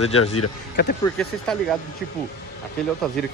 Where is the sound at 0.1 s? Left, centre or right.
Left.